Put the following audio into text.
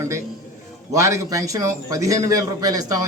వారికి పెన్షన్ 15,000 రూపాయలు ఇస్తామని.